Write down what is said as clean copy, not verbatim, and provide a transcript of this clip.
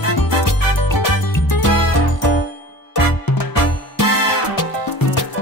(no speech)